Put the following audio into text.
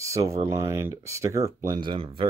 Silver lined sticker blends in very